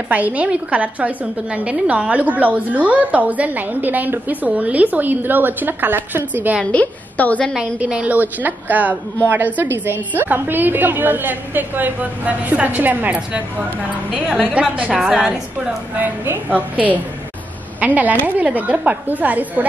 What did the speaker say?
పైనే మీకు colour choice ఉంటుందంటే 4 బ్లౌజులు 1099 rupees only. So ఇందులో వచ్చిన కలెక్షన్స్ ఇవే అండి. 1099లో వచ్చిన models, designs complete గా లెంత్ ఎక్కువైపోతుందని చూపించలేం మేడం. చూపించలేకపోతున్నానండి. అలాగే మన దగ్గర శారీస్ కూడా ఉన్నాయండి. ఓకే, అండ్ అలానే వీళ్ళ దగ్గర పట్టు శారీస్ కూడా.